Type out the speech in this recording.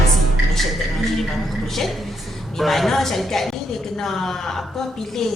Malaysian Technology Development Corporation, di mana syarikat ni dia kena apa, pilih.